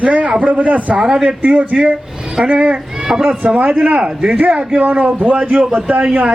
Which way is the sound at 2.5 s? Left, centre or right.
Right.